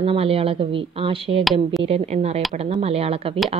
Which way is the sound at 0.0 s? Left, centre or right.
Right.